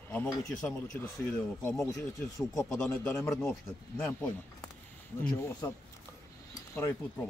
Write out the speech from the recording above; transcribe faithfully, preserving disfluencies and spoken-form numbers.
A moguće je samo da će da se ide ovo, kao moguće da će da se ukopa da ne, da ne mrdne uopšte, nemam pojma. Znači ovo sad prvi put probam.